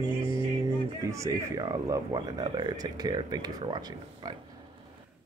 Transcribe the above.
Be safe, y'all. Love one another. Take care. Thank you for watching. Bye.